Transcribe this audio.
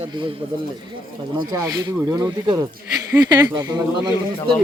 दिवस बदलले. लग्नाच्या आधी तू व्हिडिओ नव्हती करत, आता लग्नानंतर नुसतं.